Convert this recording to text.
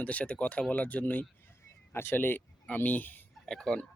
আপনাদের সাথে কথা বলার জন্যই আসলে আমি এখন।